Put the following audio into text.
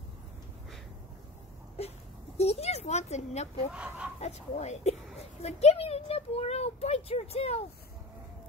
He just wants a nipple. That's what. He's like, give me the nipple or I'll bite your tail.